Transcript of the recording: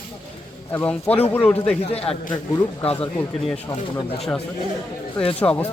এবং পরে উপরে উঠে দেখি যে একটা গ্রুপ গাঁজার কলকে নিয়ে সম্পূর্ণ বসে আছে। তো এই হচ্ছে অবস্থা।